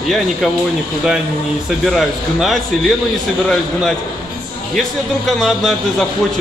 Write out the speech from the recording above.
Я никого никуда не собираюсь гнать, и Лену не собираюсь гнать. Если вдруг она однажды захочет